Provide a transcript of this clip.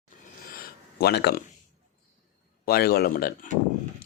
வணக்கம், வாழ்க வளமுடன்.